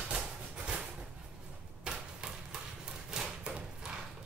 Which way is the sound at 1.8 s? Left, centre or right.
Centre.